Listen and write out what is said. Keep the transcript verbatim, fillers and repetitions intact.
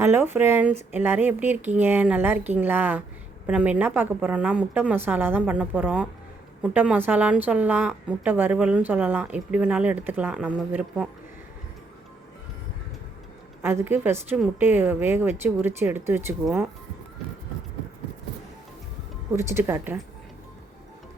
Hello friends, எல்லோரும் எப்படி இருக்கீங்க? நல்லா இருக்கீங்களா? இப்போ நம்ம என்ன பார்க்க போகிறோம்னா முட்டை மசாலா தான் பண்ண போகிறோம். முட்டை மசாலான்னு சொல்லலாம், முட்டை வறுவல்னு சொல்லலாம், எப்படி வேணாலும் எடுத்துக்கலாம், நம்ம விருப்பம். அதுக்கு ஃபஸ்ட்டு முட்டையை வேக வச்சு உரித்து எடுத்து வச்சுக்குவோம். உரிச்சிட்டு காட்டுறேன்.